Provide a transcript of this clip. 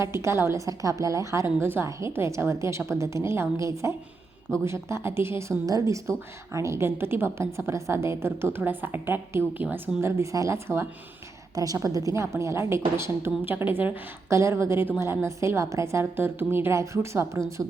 टीका लावल्यासारखा आपल्याला हा रंग जो आहे तो याच्यावरती अशा पद्धतीने लावून घ्यायचा आहे. बघू शकता, अतिशय सुंदर दिसतो आणि गणपती बाप्पांचा प्रसाद आहे तर तो थोडासा अट्रॅक्टिव्ह किंवा सुंदर दिसायलाच हवा. तर अशा पद्धतीने आपण याला डेकोरेशन, तुमच्याकडे जर कलर वगैरे तुम्हाला नसेल वापरायचा तर तुम्ही ड्रायफ्रूट्स वापरूनसुद्धा.